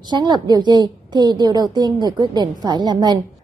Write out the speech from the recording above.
Sáng lập điều gì thì điều đầu tiên người quyết định phải là mình.